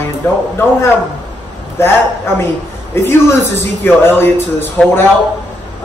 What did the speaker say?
Don't have that. I mean, if you lose Ezekiel Elliott to this holdout,